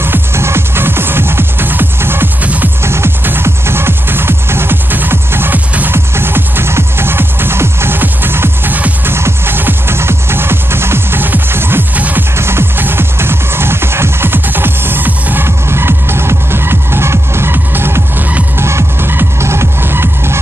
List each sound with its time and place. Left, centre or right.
0.0 s music: right
2.4 s music: right
2.8 s music: right
8.0 s music: right
12.4 s music: right
15.4 s music: right
18.6 s music: right